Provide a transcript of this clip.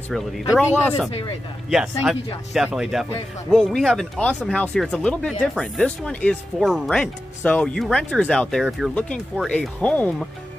Realty. They're all awesome. Favorite, though. Yes. Thank you, Josh. Definitely, definitely. Well, we have an awesome house here. It's a little bit different. This one is for rent. So you renters out there, if you're looking for a home